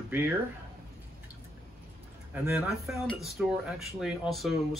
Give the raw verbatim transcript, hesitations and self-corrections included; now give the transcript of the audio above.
Beer. And then I found at the store actually also